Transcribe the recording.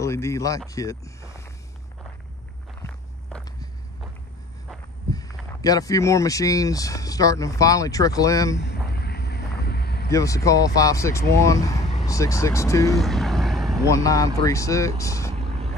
LED light kit. Got a few more machines starting to finally trickle in. Give us a call, 561-662-1936.